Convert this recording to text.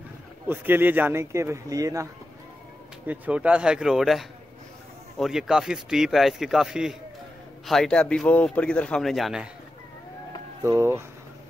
उसके लिए जाने के लिए ना ये छोटा सा एक रोड है और ये काफ़ी स्टीप है, इसकी काफ़ी हाइट है। अभी वो ऊपर की तरफ हमने जाना है तो।